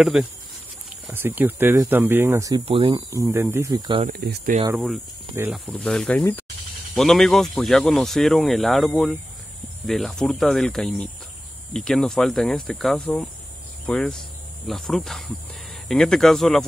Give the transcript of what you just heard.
Verde. Así que ustedes también así pueden identificar este árbol de la fruta del caimito. Bueno amigos, pues ya conocieron el árbol de la fruta del caimito. ¿Y qué nos falta en este caso? Pues la fruta. En este caso la